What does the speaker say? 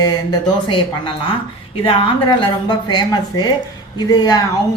இந்த தோசையை பண்ணலாம். இது ஆந்திராவில் ரொம்ப ஃபேமஸ்ஸு. இது அவங்க.